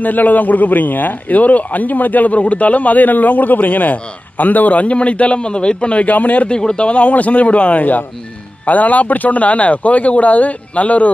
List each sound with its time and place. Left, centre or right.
0.0 s a man's voice: left
6.5 s a man's voice: centre